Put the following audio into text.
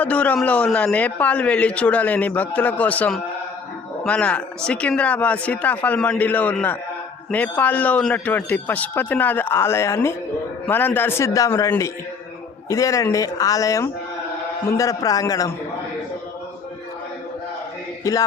దూరంలో ఉన్న నేపాల్ వెళ్ళి చూడలేని భక్తుల కోసం మన సికింద్రాబాద్ సీతాఫల్ మండిలో ఉన్న నేపాల్లో ఉన్నటువంటి పశుపతినాథ ఆలయాన్ని మనం దర్శిద్దాం రండి. ఇదేనండి ఆలయం ముందర ప్రాంగణం. ఇలా.